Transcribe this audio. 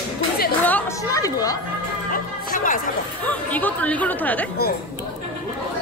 동시에 뭐야? 신환이 뭐야? 사과야, 사과. 이것도 이걸로 타야 돼? 어.